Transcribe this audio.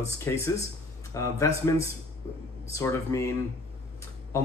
Cases. Vestments sort of mean